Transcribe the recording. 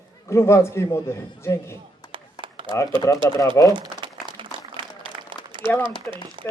Grunwaldzkiej mody. Dzięki. Tak, to prawda, brawo. Ja mam 44.